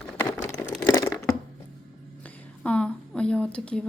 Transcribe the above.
А я отакий.